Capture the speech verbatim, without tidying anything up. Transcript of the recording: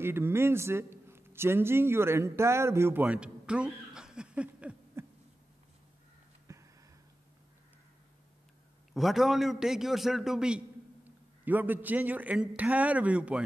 It means changing your entire viewpoint. True? What all you take yourself to be, you have to change your entire viewpoint.